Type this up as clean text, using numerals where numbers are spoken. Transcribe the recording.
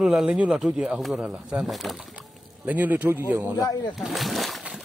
လာလက်ညှိုးလာထိုးကြည့်အဟုတ်ပြောတာလားစမ်းနိုင်တယ်လက်ညှိုးလေးထိုးကြည့်ကြအောင်လား။